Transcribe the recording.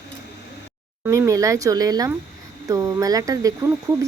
আমি মেলায় চলে এলাম। তো মেলাটা দেখুন খুব।